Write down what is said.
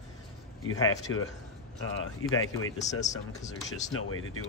You have to evacuate the system because there's just no way to do